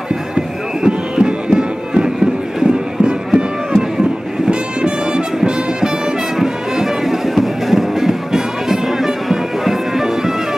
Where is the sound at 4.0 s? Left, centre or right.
Right.